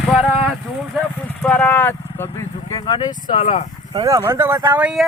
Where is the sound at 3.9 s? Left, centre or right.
Centre.